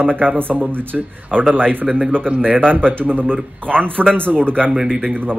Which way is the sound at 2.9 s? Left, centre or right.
Right.